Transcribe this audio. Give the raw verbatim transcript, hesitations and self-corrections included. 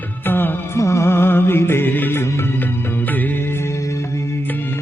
ആത്മാവിലെരിയുന്നു ദേവി.